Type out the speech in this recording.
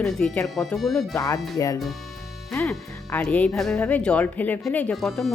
দিয়েছে আর কতগুলো বাদ গেল। হ্যাঁ, আর এইভাবে ভাবে জল ফেলে ফেলে যে কত।